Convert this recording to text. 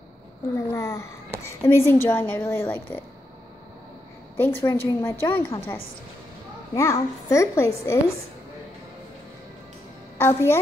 La la. Amazing drawing, I really liked it. Thanks for entering my drawing contest. Now, third place is LPS.